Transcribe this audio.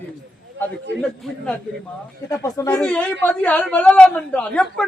அதுக்கு என்ன கூறினார் தெரியுமா? என்னப்பா சொன்னாரு? விதியை மதியால் வெல்லலாம் என்றார். எப்படி?